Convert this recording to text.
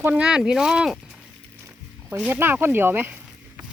คนงานพี่น้อง ข่อยเฮ็ดหน้าคนเดียวไหม